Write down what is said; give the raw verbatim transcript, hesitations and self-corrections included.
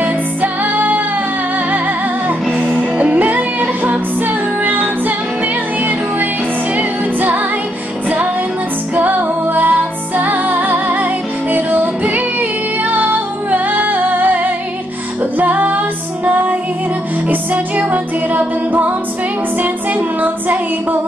Style. A million hooks around, a million ways to die. Darling, let's go outside. It'll be alright. But last night, you said you ended up in Palm Springs dancing on tables.